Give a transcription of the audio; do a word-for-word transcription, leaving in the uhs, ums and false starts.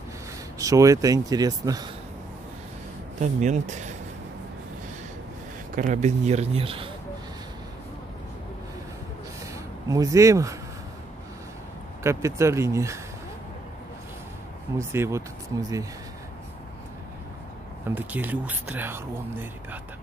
Что это, интересно? Там мент. Карабинернер. Музей Капитолини. Музей, вот этот музей. Там такие люстры огромные, ребята.